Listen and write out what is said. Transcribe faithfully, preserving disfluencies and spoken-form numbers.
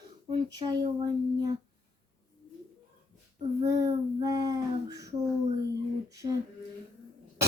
Чаювання вивершуючи.